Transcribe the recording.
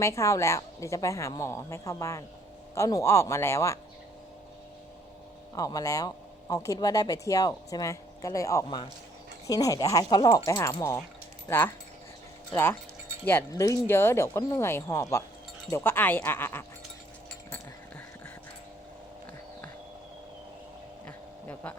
ไม่เข้าแล้ว เดี๋ยวจะไปหาหมอไม่เข้าบ้าน ก็หนูออกมาแล้วอะ ออกมาแล้วอ๋อคิดว่าได้ไปเที่ยวใช่ไหมก็เลยออกมา ที่ไหนได้เขาหลอกไปหาหมอเหรอ เหรออย่าดิ้นเยอะเดี๋ยวก็เหนื่อยหอบอ่ะเดี๋ยวก็ไออ่ะอ่ะอ่ะ อ่ะเดี๋ยวก็